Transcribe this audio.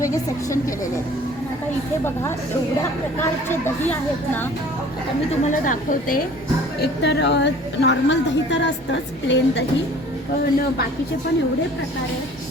वेगळे सेक्शन केलेले आहेत. आता इथे बघा, एवढ्या प्रकारचे दही आहेत ना, आता मी तुम्हाला दाखवते. एकतर नॉर्मल दही तर असतंच, प्लेन दही, पण बाकीचे पण एवढे प्रकार आहेत.